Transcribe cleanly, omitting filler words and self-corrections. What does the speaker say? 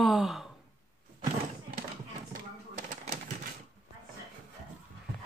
Oh.